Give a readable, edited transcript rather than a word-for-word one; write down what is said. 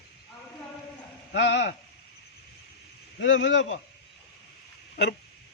ஆ ஆ, மெதுவா மெதுவாப்பா.